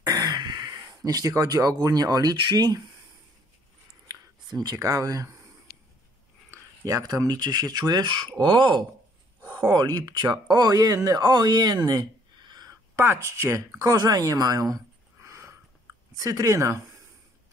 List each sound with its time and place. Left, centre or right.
0.0 s speech: right
4.1 s speech: right
6.5 s speech: right
8.4 s speech: right
9.6 s speech: right
12.9 s speech: right
13.8 s speech: right
15.2 s a sound: right
16.2 s speech: right